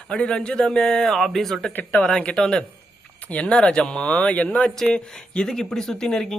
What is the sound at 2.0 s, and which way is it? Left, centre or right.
Speech, centre.